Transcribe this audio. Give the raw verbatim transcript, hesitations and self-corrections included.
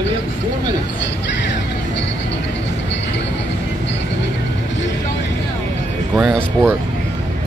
Four minutes. Grand Sport.